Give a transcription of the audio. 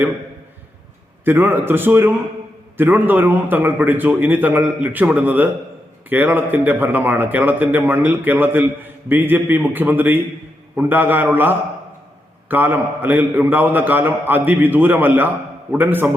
തൃശ്ശൂരും തിരുവനന്തപുരവും തങ്ങൾ പിടിച്ചു. ഇനി തങ്ങൾ ലക്ഷ്യമിടുന്നത് കേരളത്തിന്റെ ഭരണമാണ്. കേരളത്തിന്റെ മണ്ണിൽ കേരളത്തിൽ BJP മുഖ്യമന്ത്രി ഉണ്ടാകാനുള്ള കാലം അല്ലെങ്കിൽ ഉണ്ടാവുന്ന കാലം അതിവിദൂരമല്ല, ഉടൻ.